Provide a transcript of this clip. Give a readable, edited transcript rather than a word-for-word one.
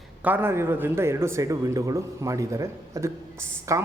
Corner ಇರೋದ್ರಿಂದ ಎರಡು side ವಿಂಡೋಗಳು ಮಾಡಿದ್ದಾರೆ. ಅದು.